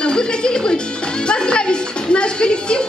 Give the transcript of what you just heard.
Вы хотели бы поздравить наш коллектив?